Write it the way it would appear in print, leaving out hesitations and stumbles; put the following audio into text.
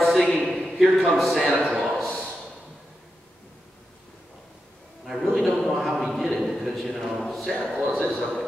Singing, Here Comes Santa Claus. And I really don't know how he did it because, you know, Santa Claus is up.